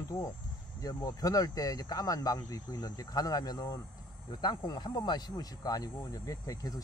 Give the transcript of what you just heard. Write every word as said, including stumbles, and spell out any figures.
도 이제 뭐 변할 때 이제 까만 망도 있고 있는데, 가능하면은 요 땅콩 한 번만 심으실 거 아니고 이제 몇 회 계속.